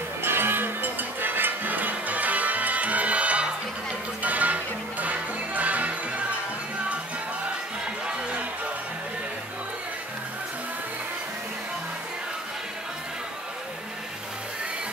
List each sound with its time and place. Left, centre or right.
0.2 s music: right